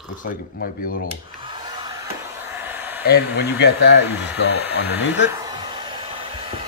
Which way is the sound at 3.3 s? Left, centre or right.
Left.